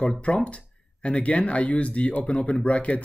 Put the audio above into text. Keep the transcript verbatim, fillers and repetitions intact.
called prompt. And again, I use the open open bracket.